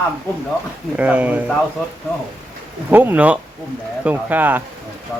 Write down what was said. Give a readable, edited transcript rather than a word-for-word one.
กุ้มดอก เออ สาวสดเนาะ คุ้มเนาะ กุ้มแหละ คุ้มค่า สา